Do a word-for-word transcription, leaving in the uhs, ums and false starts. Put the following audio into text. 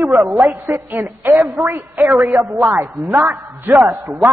Relates it in every area of life, not just why.